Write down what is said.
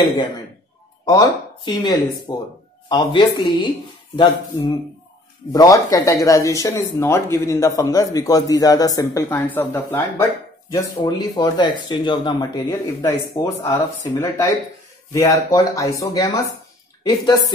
Gamete or female spore. Obviously, the broad categorization is not given in the fungus because these are the simple kinds of the plant, but just only for the exchange of the material. If the spores are of similar type, they are called isogamous. If the